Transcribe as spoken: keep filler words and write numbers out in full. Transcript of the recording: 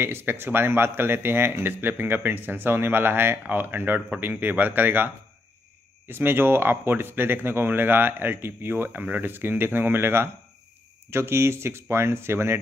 Specs के बारे में बात कर लेते हैं। In display fingerprint sensor होने वाला है और एंड्रॉयड फोर्टीन पे वर्क करेगा। इसमें जो आपको डिस्प्ले देखने को मिलेगा L T P O AMOLED screen देखने को मिलेगा, जो कि six point seven eight.